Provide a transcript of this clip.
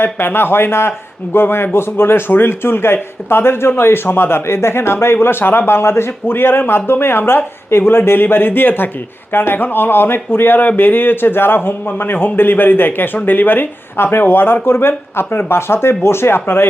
পেনা হয় না, গোসল করলে শরীর চুলকায়, তাদের জন্য এই সমাধান। এই দেখেন, আমরা এগুলো সারা বাংলাদেশে কুরিয়ারের মাধ্যমে আমরা এগুলো ডেলিভারি দিয়ে থাকি। কারণ এখন অনেক কুরিয়ার বেরিয়েছে যারা হোম ডেলিভারি দেয়, cash on delivery. আপনি অর্ডার করবেন, আপনার বাসাতে বসে আপনারা।